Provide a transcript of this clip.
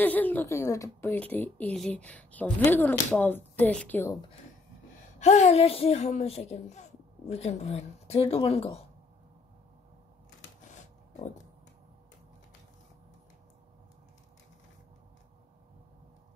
This is looking at pretty easy, so we're gonna solve this cube. Let's see how many seconds we can win. 3, 2, 1, go.